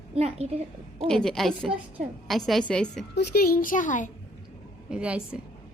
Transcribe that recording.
না, এটা। এই যে আইছে। আইসে আইসে আইসে। পুচকু হিংসা হয়। এই যে আইসে।